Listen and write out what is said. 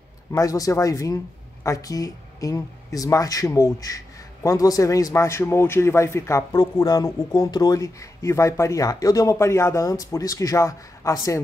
Mas você vai vir aqui em Smart Remote. Quando você vem em Smart Remote, ele vai ficar procurando o controle e vai parear. Eu dei uma pareada antes, por isso que já acendeu.